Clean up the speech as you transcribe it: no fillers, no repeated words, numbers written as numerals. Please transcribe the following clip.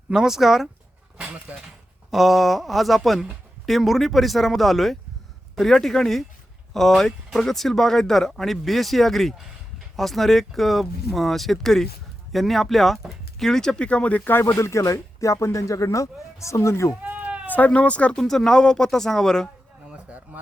नमस्कार. नमस्कार. आज आपण टेंभुर्णी परिसरामध्ये आलो आहे. तर या ठिकाणी एक प्रगतशील बागायतदार आणि BSc agri असणारे एक शेतकरी यांनी आपल्या केळीच्या पिकामध्ये काय बदल केला आहे ते आपण त्यांच्याकडनं समजून घेऊ. साहेब नमस्कार, तुमचं नाव, गाव, पत्ता सांगा बरं. नमस्कार.